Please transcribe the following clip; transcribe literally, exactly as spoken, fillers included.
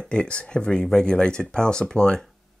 its heavily regulated power supply.